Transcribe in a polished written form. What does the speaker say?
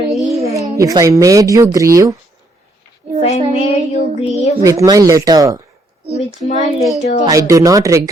If I made you grieve If I made you grieve with my letter. With my letter. I do not regret.